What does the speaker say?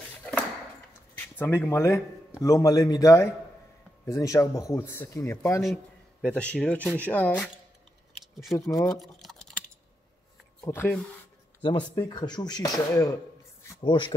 צמיג מלא, לא מלא מדי, וזה נשאר בחוץ. סכין יפני, ואת השאריות שנשאר, פשוט מאוד, פותחים. זה מספיק, חשוב שיישאר ראש.